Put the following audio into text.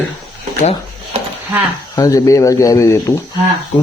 હા. હા. સાંજે 2 વાગે આવી ગયું તું. હા.